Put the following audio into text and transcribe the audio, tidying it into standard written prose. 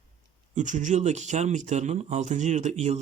3. yıldaki kar miktarının 6.